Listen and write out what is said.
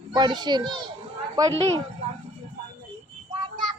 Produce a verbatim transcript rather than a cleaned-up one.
पडशील. पडली.